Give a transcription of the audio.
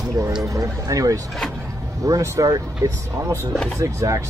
I'm gonna go right over it. Anyways, we're gonna start. It's the exact